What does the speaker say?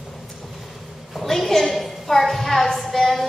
Lincoln Park has been